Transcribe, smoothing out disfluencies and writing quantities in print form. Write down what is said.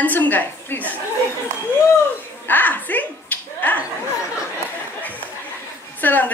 Handsome guy, please. Ah, see? Ah. Sir, அந்த.